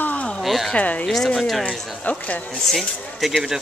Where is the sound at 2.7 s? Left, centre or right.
Centre.